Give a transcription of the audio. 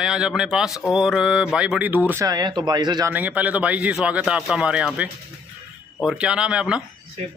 आज अपने पास और भाई बड़ी दूर से आए हैं, तो भाई से जानेंगे। पहले तो भाई जी स्वागत है आपका हमारे यहाँ पे। और क्या नाम है अपना?